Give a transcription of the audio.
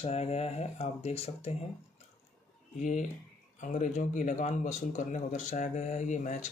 दर्शाया गया है, आप देख सकते हैं। ये अंग्रेजों की लगान वसूल करने को दर्शाया गया है। ये मैच।